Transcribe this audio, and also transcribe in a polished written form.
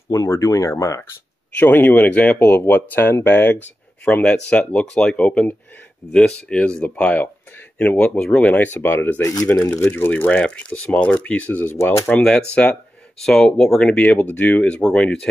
when we're doing our MOCs. Showing you an example of what 10 bags from that set looks like opened. This is the pile. And what was really nice about it is they even individually wrapped the smaller pieces as well from that set. So what we're going to be able to do is we're going to